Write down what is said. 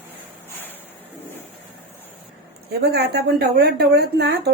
हे बघा, आता आपण ढवळत ढवळत ना.